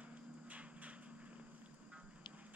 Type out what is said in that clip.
(no speech)